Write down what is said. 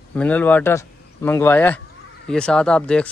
Mineral water मंगवाया है, ये साथ आप देख।